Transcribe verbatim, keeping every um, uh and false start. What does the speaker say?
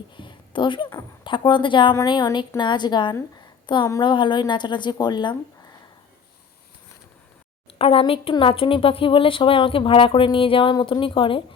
তো ঠাকুর আনতে যাওয়া মানেই অনেক নাচ গান, তো আমরাও ভালোই নাচানাচি করলাম। আর আমি একটু নাচুনি পাখি বলে সবাই আমাকে ভাড়া করে নিয়ে যাওয়ার মতনই করে।